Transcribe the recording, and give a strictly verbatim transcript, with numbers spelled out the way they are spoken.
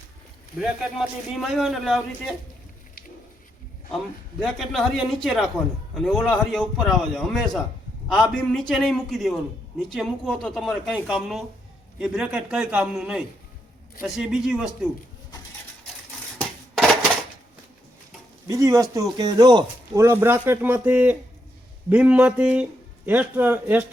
બ્રેકેટમાંથી beam આવ્યો ને એટલે આવી રીતે આમ બ્રેકેટના હરિયા નીચે રાખવાના અને ઓલા હરિયા ઉપર આવવા જાય હંમેશા. આ બીમ નીચે નહીં મૂકી દેવાનું. નીચે મૂકવો તો તમારે કંઈ કામનું, એ બ્રેકેટ કંઈ કામનું નહીં. પછી બીજી વસ્તુ બીજી વસ્તુ કે જો ઓલા બ્રાકેટમાંથી બીમમાંથી એક્સ્ટ્રા એક્સ્ટ્રા.